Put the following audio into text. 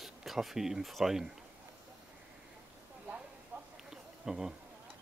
Kaffee im Freien. Aber.